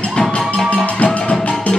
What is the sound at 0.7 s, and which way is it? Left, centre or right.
Music, left.